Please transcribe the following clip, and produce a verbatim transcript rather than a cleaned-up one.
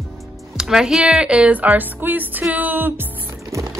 Right here is our squeeze tubes.